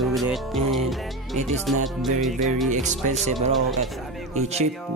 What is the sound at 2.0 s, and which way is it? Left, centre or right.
Music, centre.